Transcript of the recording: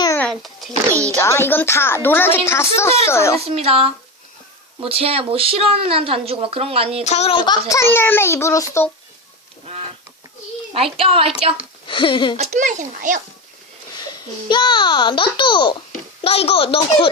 열매한테 드릴 겁니다. 이건 다 노란색 다 썼어요. 정했습니다. 뭐 제 뭐 싫어하는 애한테 안 주고 막 그런 거 아니니까. 자, 그럼 꽉 찬 열매 입으로 쏙. 맛있겨, 맛있겨. 어떤 맛인가요? 야, 나 또, 나 이거, 너.